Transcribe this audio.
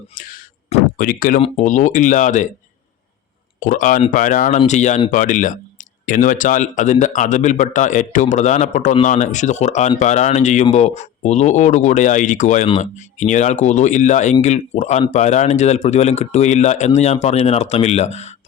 ഒരിക്കലും വുളൂ ഇല്ലാതെ ഖുർആൻ പാരായണം ചെയ്യാൻ പാടില്ല. എന്ന് വെച്ചാൽ അതിന്റെ അദബിൽപ്പെട്ട ഏറ്റവും പ്രധാനപ്പെട്ട ഒന്നാണ് വിശുദ്ധ ഖുർആൻ പാരായണം ചെയ്യുമ്പോൾ വുളൂഓടുകൂടെയായിരിക്കുക എന്ന്. ഇനി ഒരാൾക്ക് വുളൂ ഇല്ല എങ്കിൽ ഖുർആൻ പാരായണം ചെയ്താൽ പ്രതിഫലം കിട്ടുകയില്ല എന്ന് ഞാൻ പറഞ്ഞതിനർത്ഥമില്ല.